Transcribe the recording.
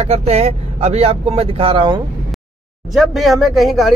करते हैं, अभी आपको मैं दिखा रहा हूँ। जब भी हमें कहीं गाड़ी